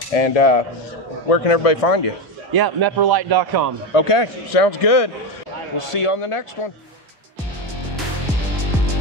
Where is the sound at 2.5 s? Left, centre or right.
Right.